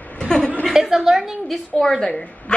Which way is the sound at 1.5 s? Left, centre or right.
Centre.